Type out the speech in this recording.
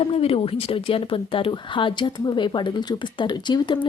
వీరు ఊహించిన విజయాన్ని పొందుతారు. ఆధ్యాత్మిక వైపు అడుగులు చూపిస్తారు. జీవితంలో.